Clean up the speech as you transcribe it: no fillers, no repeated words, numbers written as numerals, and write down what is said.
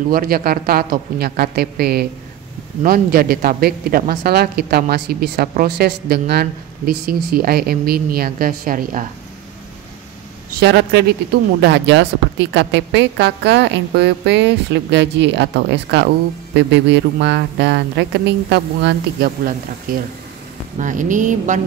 Luar Jakarta atau punya KTP non Jadetabek tidak masalah, kita masih bisa proses dengan leasing CIMB Niaga Syariah. Syarat kredit itu mudah aja, seperti KTP, KK, NPWP, slip gaji atau SKU, PBB rumah, dan rekening tabungan 3 bulan terakhir. Nah, ini ban.